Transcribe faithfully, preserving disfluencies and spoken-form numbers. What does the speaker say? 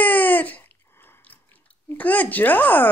Good job.